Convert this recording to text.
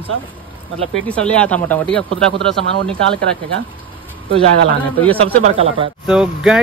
सब मतलब पेटी सब ले आया था मोटा मोटी, खुदरा खुदरा सामान वो निकाल के रखेगा तो जाएगा लाने। तो ये सबसे बड़ा लफड़ा। तो।